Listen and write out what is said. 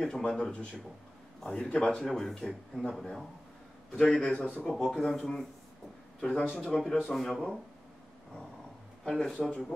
좀 만들어 주시고, 아, 이렇게 맞추려고 이렇게 했나 보네요. 부작에 대해서 쓰고 법규상 조례상 신청권 필요성 여부, 판례 써주고.